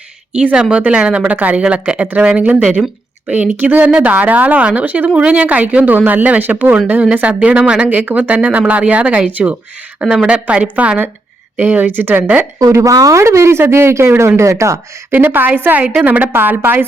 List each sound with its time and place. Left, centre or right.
0.5 s speech: centre
7.9 s speech: right
12.7 s speech: right
15.1 s a woman's voice: right